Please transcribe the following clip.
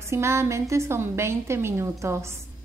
Aproximadamente son 20 minutos.